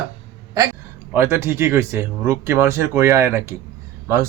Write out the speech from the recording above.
হয়তো ঠিকই কইছে, রোগ কি মানুষের কই আয় নাকি? মানুষ।